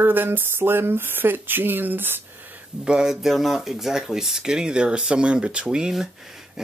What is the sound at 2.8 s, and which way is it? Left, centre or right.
Speech, centre.